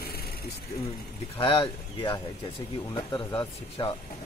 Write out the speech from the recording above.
दिखाया गया है, जैसे कि 69,000 शिक्षा।